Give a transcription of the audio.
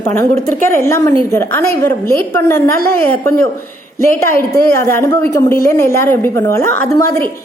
பணம் கொடுத்துருக்காரு, எல்லாம் பண்ணியிருக்காரு. ஆனா இவர் லேட் பண்ணதுனால கொஞ்சம் லேட் ஆயிடுத்து, அதை அனுபவிக்க முடியலன்னு எல்லாரும் எப்படி பண்ணுவாங்களோ அது மாதிரி.